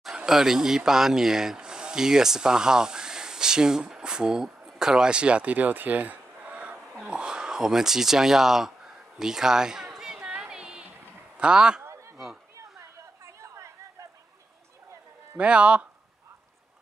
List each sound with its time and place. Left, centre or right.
0.0 s speech: centre
9.9 s a sound: centre
10.2 s a sound: centre
11.3 s a man's voice: centre
12.2 s chatter: centre
12.5 s chatter: right
15.3 s speech: right